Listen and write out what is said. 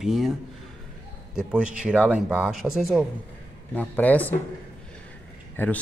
Depois tirar lá embaixo. Às vezes eu, na pressa, era o